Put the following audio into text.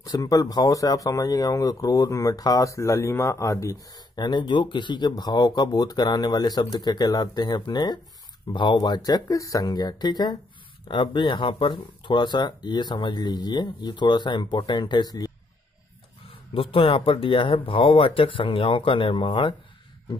Simple भाव से आप समझ गए होंगे, क्रोध, मिठास, ललिमा आदि, यानी जो किसी के भाव का बोध कराने वाले शब्द क्या कहलाते हैं अपने भाववाचक संज्ञा। ठीक है, अब यहाँ पर थोड़ा सा ये समझ लीजिए, ये थोड़ा सा इम्पोर्टेंट है इसलिए दोस्तों यहाँ पर दिया है भाववाचक संज्ञाओं का निर्माण।